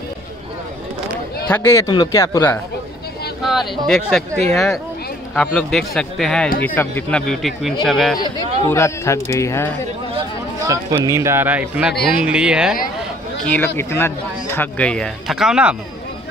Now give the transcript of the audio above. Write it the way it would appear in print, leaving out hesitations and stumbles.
थक गई है तुम लोग क्या पूरा? देख सकती है आप लोग, देख सकते हैं ये सब जितना ब्यूटी क्वीन सब है पूरा थक गई है, सबको नींद आ रहा है। इतना घूम ली है कि ये लोग इतना थक गई है। थकाओ ना।